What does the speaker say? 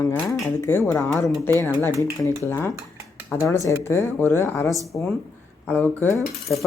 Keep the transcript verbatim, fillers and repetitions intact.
அதுக்கு ஒரு ஆறு முட்டையை நல்லா பீட் பண்ணிக்கலாம். அதோடு சேர்த்து ஒரு அரை ஸ்பூன் அளவுக்கு பெப்பர்.